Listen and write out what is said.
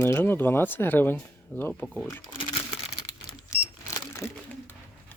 Знижено 12 гривень за упаковочку. Так.